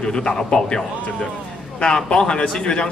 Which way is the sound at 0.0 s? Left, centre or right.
Left.